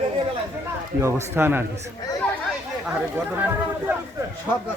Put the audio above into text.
কি অবস্থা না আর কিছু।